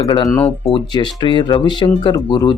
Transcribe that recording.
ಗಳನ್ನು ಪೂಜ್ಯ ಶ್ರೀ ರವಿಶಂಕರ್.